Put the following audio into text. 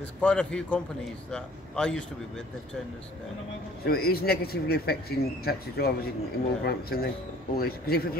There's quite a few companies that I used to be with, they've turned us down. So it is negatively affecting taxi drivers in Wolverhampton then, all this. Because if